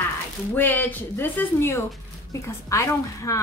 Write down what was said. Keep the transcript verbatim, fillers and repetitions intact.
Which this is new because I don't have.